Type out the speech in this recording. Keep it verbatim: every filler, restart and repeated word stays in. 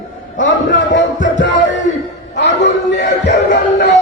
আমরা বলতে চাই, আগুন নিয়ে খেলবেন না।